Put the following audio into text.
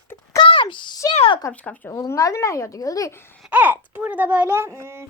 Komşu. Komşu komşu. Oğlum geldi mi? Geldi geldi. Evet, burada böyle.